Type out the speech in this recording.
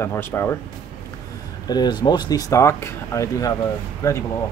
Horsepower. It is mostly stock. I do have a GReddy blow